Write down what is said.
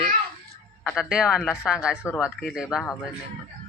आता देवांना सांगायला सुरुवात केली भावा बहिणींना.